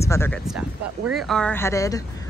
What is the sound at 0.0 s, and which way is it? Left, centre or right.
A woman's voice, centre.